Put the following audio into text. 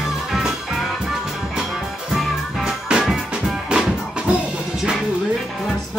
I pulled up the chain late last